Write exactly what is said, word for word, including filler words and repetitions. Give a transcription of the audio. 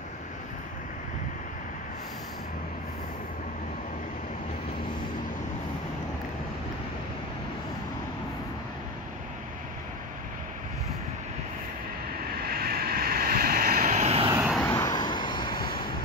(no speech)